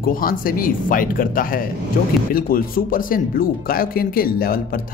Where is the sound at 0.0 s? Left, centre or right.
Left.